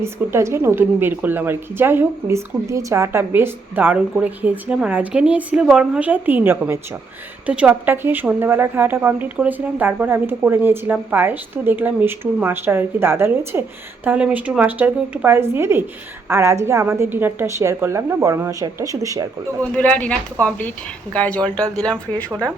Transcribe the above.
বিস্কুটটা আজকে নতুন বের করলাম আর কি। যাই হোক, বিস্কুট দিয়ে চাটা বেশ দারুণ করে খেয়েছিলাম। আর আজকে নিয়ে এসেছিলো বড়মহাশয় 3 রকমের চপ। তো চপটা খেয়ে সন্ধ্যাবেলার খাওয়াটা কমপ্লিট করেছিলাম। তারপর আমি তো করে নিয়েছিলাম পায়েস। তো দেখলাম মিষ্টুর মাস্টার আর কি দাদা রয়েছে, তাহলে মিষ্টুর মাস্টারকেও একটু পায়েস দিয়ে দিই। আর আজকে আমাদের ডিনারটা শেয়ার করলাম না, বড়মহাশয়েরটা শুধু শেয়ার করলাম। তো বন্ধুরা, ডিনার তো কমপ্লিট, গায়ে জল টল দিলাম, ফ্রেশ হলাম।